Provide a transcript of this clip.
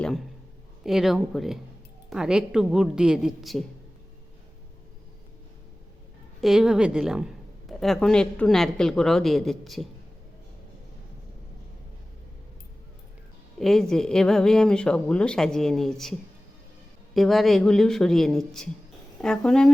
এরকম করে, আর একটু গুড় দিয়ে দিচ্ছি, এইভাবে দিলাম। এখন একটু নারকেল কোড়াও দিয়ে দিচ্ছি। এই যে এভাবেই আমি সবগুলো সাজিয়ে নিয়েছি। এবার এগুলিও সরিয়ে নিচ্ছি। এখন আমি